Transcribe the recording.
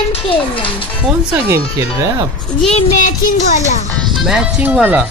खेल रहा हूँ। कौन सा गेम खेल रहे हैं आप? ये मैचिंग वाला। मैचिंग वाला?